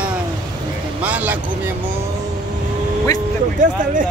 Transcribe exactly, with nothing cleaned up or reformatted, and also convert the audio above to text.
Este, mala con mi amor. Contéstale.